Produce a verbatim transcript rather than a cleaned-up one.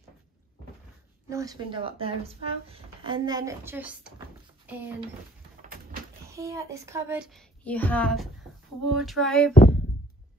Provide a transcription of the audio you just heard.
Nice window up there as well. And then just in here, this cupboard, you have a wardrobe.